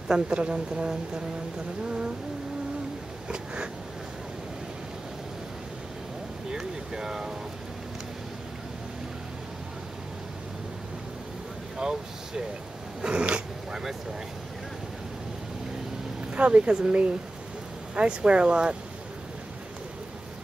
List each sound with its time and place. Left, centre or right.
0.1 s speech: right
3.3 s speech: centre
6.5 s speech: centre
11.8 s speech: centre
16.3 s speech: right